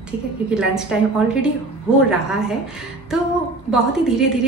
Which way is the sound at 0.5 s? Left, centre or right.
Centre.